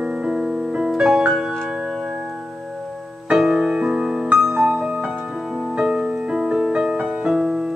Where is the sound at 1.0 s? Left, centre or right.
Centre.